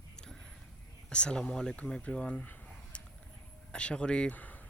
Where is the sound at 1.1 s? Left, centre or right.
Centre.